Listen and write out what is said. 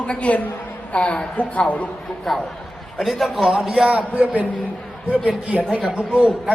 นักเรียน คุกเข่าลูกคุกเข่าอันนี้ต้องขออนุญาตเพื่อเป็นเกียรติให้กับลูกๆนะ